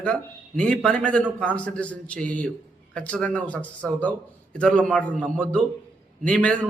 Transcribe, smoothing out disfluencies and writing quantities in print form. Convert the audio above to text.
నీ పని మీద నువ్వు కాన్సన్ట్రేషన్ చెయ్యి, ఖచ్చితంగా నువ్వు సక్సెస్ అవుతావు. ఇతరుల మాటలు నమ్మొద్దు. నీ మీద.